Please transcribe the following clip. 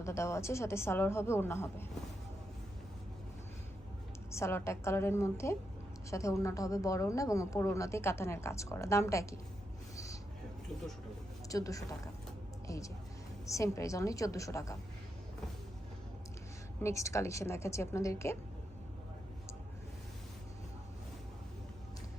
দেওয়া আছে, সাথে সালোয়ার হবে, ওড়না হবে। সালোয়ারটা এক কালারের মধ্যে, সাথে ওড়নাটা হবে বড় ওড়না এবং উপর ওড়নাতে কাতানের কাজ করা। দামটা কি? 1400 টাকা। 1400 টাকা। এই যে same price, only 1400 টাকা। নেক্সট কালেকশন দেখাচ্ছি আপনাদেরকে।